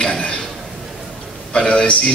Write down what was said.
Para decir.